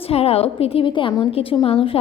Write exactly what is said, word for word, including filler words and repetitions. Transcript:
ছাড়াও পৃথিবীতে এমন কিছু মানুষ।